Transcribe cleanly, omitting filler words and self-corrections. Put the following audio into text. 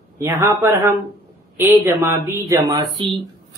यहाँ पर हम a जमा b जमा c।